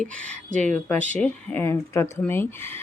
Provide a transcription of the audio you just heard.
যে পাশে প্রথমেই।